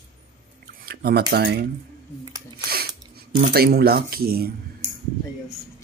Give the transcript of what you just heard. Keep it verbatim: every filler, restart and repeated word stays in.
Mamatay. Mamatay imong laki. Ayos.